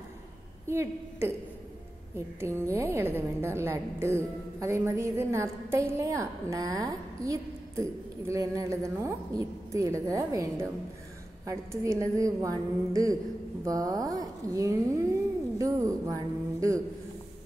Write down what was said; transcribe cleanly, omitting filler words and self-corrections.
இட்டு. இட்டு இங்கே எழுத வேண்டும், லட்டு. அதே மாதிரி இது நத்தை இல்லையா? ந இத்து. இதில் என்ன எழுதணும்? இத்து எழுத வேண்டும். அடுத்தது என்னது? வண்டு. வ இண்டு வண்டு.